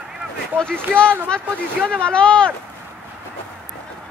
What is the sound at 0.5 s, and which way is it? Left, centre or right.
Speech, centre.